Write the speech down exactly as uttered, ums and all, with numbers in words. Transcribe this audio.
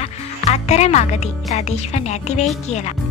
අතරමඟදී රදීෂ්ව නැති වෙයි කියලා.